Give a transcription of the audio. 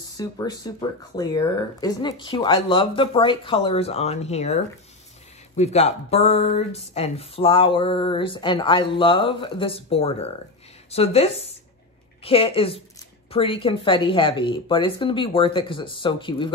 Super, super clear. Isn't it cute? I love the bright colors on here. We've got birds and flowers, and I love this border. So this kit is pretty confetti heavy, but it's going to be worth it because it's so cute. We've